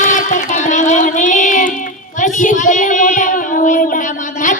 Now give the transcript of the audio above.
કઢાવે ને પછી ભલે મોઢામાં ન હોય દાંત.